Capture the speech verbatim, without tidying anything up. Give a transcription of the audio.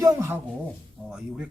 하고 어, 이 우리.